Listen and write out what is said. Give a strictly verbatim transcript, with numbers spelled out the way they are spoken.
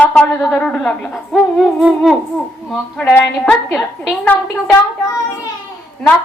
कालू दादा रडू लागला. उ, उ, उ, उ. मग थोड्या वेळाने परत केलं, टिंग टॉंग टिंग टॉंग. नॉक.